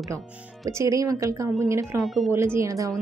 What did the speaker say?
കേട്ടോ. അപ്പോൾ ചെറിയ മക്കൾക്കാവുമ്പോൾ ഇങ്ങനെ ഫ്രോക്ക് പോലെ ചെയ്യണതാവും.